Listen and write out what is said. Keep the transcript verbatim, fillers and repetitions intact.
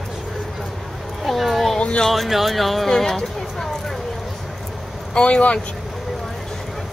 Oh, no, no, no, no. Only lunch.